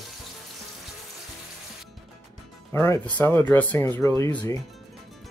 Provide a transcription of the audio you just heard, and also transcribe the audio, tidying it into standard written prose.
All right, the salad dressing is real easy.